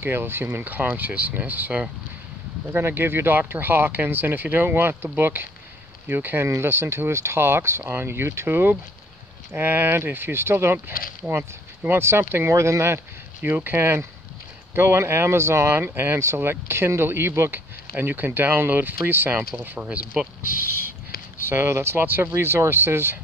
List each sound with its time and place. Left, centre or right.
0.0 s speech: right
2.7 s speech: right
6.4 s speech: right
11.3 s speech: right
11.9 s speech: right
13.4 s speech: right
19.8 s speech: centre
21.5 s speech: right